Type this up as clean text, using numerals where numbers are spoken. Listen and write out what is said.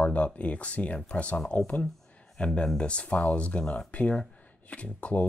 rar.exe and press on open, and then this file is gonna appear. You can close